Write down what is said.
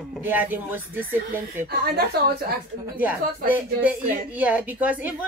They are the most disciplined people. And that's what I want to ask. Yeah, What Fati just said. Yeah, because even